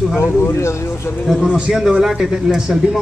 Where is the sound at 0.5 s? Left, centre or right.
Left.